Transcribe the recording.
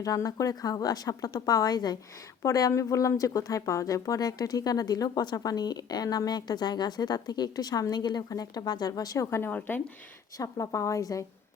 রান্না করে খাওয়াবো, আর শাপলা তো পাওয়াই যায়। পরে আমি বললাম যে কোথায় পাওয়া যায়, পরে একটা ঠিকানা দিল, পচাপানি নামে একটা জায়গা আছে, তার থেকে একটু সামনে গেলে ওখানে একটা বাজার বসে, ওখানে অল টাইম শাপলা পাওয়াই যায়।